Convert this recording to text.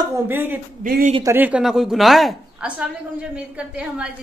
बीवी की तारीफ करना कोई गुनाह है? अस्सलाम वालेकुम जी, उम्मीद करते हैं हमारे।